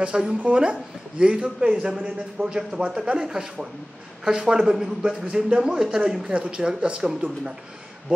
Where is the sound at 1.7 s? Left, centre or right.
Centre.